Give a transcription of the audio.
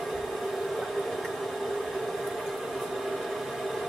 (no speech)